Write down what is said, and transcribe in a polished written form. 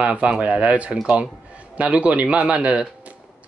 慢放回来，它就成功。那如果你慢慢的。